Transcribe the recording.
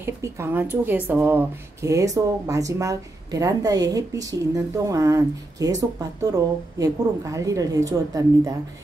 햇빛 강한 쪽에서 계속 마지막 베란다에 햇빛이 있는 동안 계속 받도록 그런 관리를 해 주었답니다.